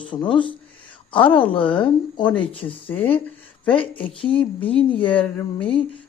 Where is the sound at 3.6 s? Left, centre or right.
Centre.